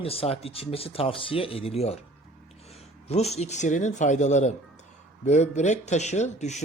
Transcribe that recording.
Saatte içilmesi tavsiye ediliyor. Rus iksirinin faydaları: Böbrek taşı düşürür.